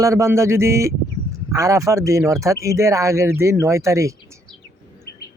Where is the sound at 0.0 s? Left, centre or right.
Centre.